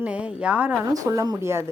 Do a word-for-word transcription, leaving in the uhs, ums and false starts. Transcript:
யாராலும் சொல்ல முடியாது.